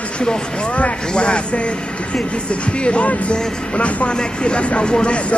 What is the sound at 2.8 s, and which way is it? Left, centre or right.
Music, left.